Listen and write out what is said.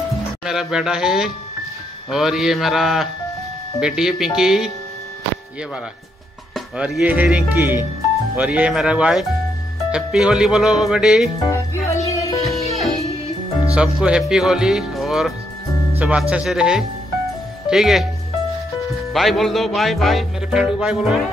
मेरा बेटा है और ये मेरा बेटी है पिंकी, ये वाला, और ये है रिंकी, और ये है मेरा वाइफ। हैप्पी होली बोलो बेटी, सबको हैप्पी होली और सब अच्छे से रहे, ठीक है। बाय बोल दो, बाय बाय मेरे फ्रेंड को बाय बोलो।